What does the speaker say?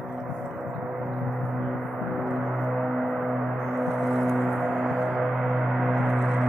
(no speech)